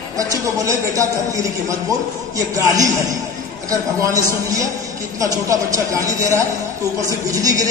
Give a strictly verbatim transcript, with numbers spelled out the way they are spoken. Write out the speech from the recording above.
बच्चे को बोले बेटा धत्तेरी की मत बोल, ये गाली है। अगर भगवान ने सुन लिया कि इतना छोटा बच्चा गाली दे रहा है तो ऊपर से बिजली गिरे।